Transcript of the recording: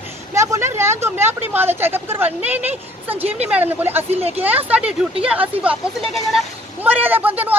میں بولیا، رہن دو، میں اپنی ماں دا چیک اپ کروا۔ نہیں، نہیں، سنجیونی میڈم نے بولیا، اسیں لے کے آئے آں، ساڈی ڈیوٹی ہے، اسیں واپس لے کے جانا۔ مرے دے بندے نوں۔